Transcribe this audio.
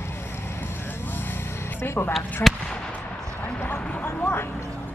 VapoBath time to help you unwind.